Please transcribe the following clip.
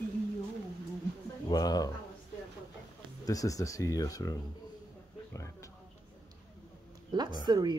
Wow. This is the CEO's room. Right. Luxury.